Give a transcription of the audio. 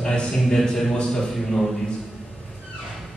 I think that most of you know this.